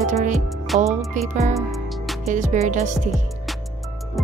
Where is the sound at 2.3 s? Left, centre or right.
Right.